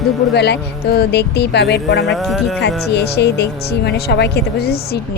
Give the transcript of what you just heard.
দুপুরবেলায়। তো দেখতেই পাবে এরপর আমরা কী কী খাচ্ছি। এসেই দেখছি মানে সবাই খেতে বসেছে, সিট নেই।